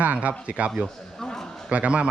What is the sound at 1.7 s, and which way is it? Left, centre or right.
Speech, right.